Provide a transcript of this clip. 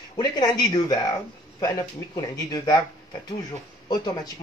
ولكن عندي deux verbes، فأنا ملي يكون عندي deux verbes ف toujours automatiquement.